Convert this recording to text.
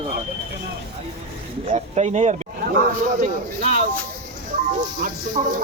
একটাই নেই আর।